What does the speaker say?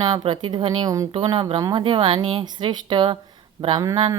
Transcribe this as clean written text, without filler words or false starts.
प्रतिध्वनी उमटून ब्रह्मदेव आणि श्रेष्ठ ब्राह्मणांना.